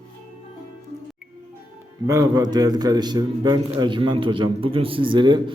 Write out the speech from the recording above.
Merhaba değerli kardeşlerim, ben Ercüment Hocam. Bugün sizlere